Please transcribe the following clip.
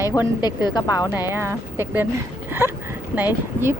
นคนเด็กถือกระเป๋าไหนอ่ะ เด็กเดิน ไหนยิบ